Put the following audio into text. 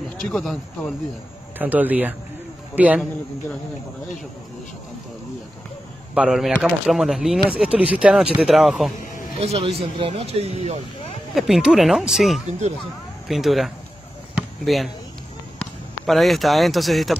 Los chicos están todo el día. Están todo el día. Bien. Por eso también le pinté las líneas para ellos, porque ellos están todo el día acá. Bárbaro, mira, acá mostramos las líneas. Esto lo hiciste anoche, este trabajo. Eso lo hice entre anoche y hoy. Es pintura, ¿no? Sí. Pintura, sí. Pintura. Bien. Para ahí está, ¿eh? Entonces esta